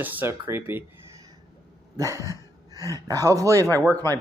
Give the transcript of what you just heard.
Just so creepy. Now, hopefully if I work my